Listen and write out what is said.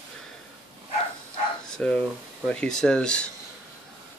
So, like he says,